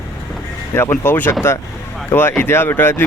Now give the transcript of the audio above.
हे आपण पाहू शकता किंवा ईदगाह वेताळातली.